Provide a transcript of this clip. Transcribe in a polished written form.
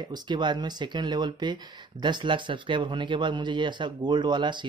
उसके बाद में सेकंड लेवल पे 10 लाख सब्सक्राइबर होने के बाद मुझे ये ऐसा गोल्ड वाला।